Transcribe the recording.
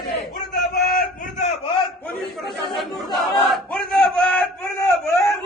मुर्दाबाद, मुर्दाबाद, पोलीस प्रशासन मुर्दाबाद, मुर्दाबाद, मुर्दाबाद.